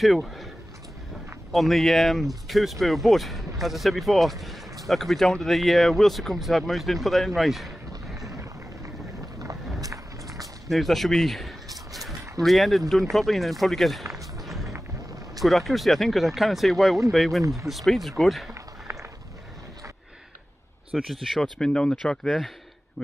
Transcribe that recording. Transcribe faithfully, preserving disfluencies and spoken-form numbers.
Two on the um, Coospo, but as I said before, that could be down to the uh, wheel circumference. I maybe didn't put that in right. Now that should be re-ended and done properly, and then probably get good accuracy, I think, because I can't see why it wouldn't be when the speed is good. So just a short spin down the track there.